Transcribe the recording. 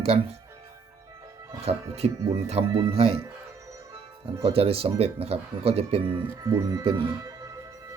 กัน นะครับอุทิศบุญทำบุญให้ ท่านก็จะได้สำเร็จนะครับ มันก็จะเป็นบุญเป็น